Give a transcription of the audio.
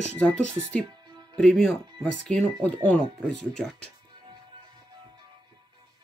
Zato što si ti primio vakcinu od onog proizvođača.